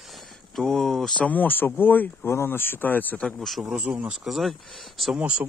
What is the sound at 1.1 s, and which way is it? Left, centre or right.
Speech, left.